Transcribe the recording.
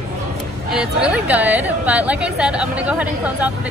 And it's really good, but like I said, I'm gonna go ahead and close out the video.